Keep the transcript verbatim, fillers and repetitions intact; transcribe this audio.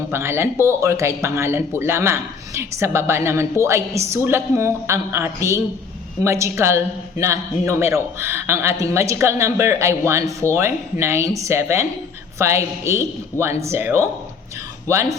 Pangalan po or kahit pangalan po lamang. Sa baba naman po ay isulat mo ang ating magical na numero. Ang ating magical number ay one four nine seven five eight one zero, one.